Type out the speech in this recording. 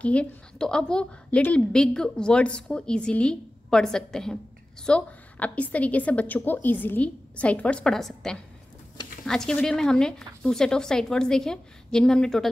की है, तो अब वो little big words को ईजिली पढ़ सकते हैं। सो आप इस तरीके से बच्चों को easily sight words पढ़ा सकते हैं। आज के वीडियो में हमने 2 set of sight words देखे, जिनमें हमने टोटल